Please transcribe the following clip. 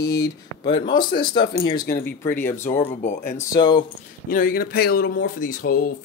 But most of the stuff in here is going to be pretty absorbable. And so, you know, you're going to pay a little more for these Whole